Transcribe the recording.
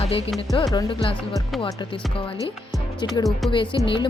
అదే గిన్నెతో 2 గ్లాసుల వరకు వాటర్ తీసుకోవాలి. చిటికెడు ఉప్పు వేసి నీళ్లు.